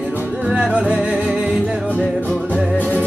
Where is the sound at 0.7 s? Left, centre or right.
Right.